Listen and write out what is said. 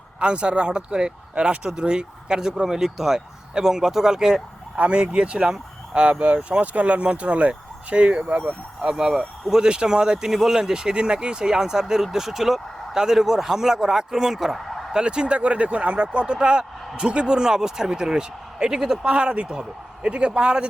আনসাররা হঠাৎ করে রাষ্ট্রদ্রোহী কার্যক্রমে লিপ্ত হয়। এবং গতকালকে আমি গিয়েছিলাম সমাজ কল্যাণ মন্ত্রণালয়ে, সেই উপদেষ্টা মহোদয় তিনি বললেন যে সেদিন নাকি সেই আনসারদের উদ্দেশ্য ছিল তাদের উপর হামলা করা, আক্রমণ করা। তাহলে চিন্তা করে দেখুন আমরা কতটা ঝুঁকিপূর্ণ অবস্থার ভিতরে রয়েছি। এটিকে তো পাহারা দিতে হবে, এটিকে পাহারা দিতে।